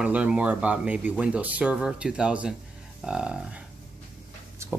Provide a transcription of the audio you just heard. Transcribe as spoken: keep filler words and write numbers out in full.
To learn more about maybe Windows Server two thousand. Uh, let's go.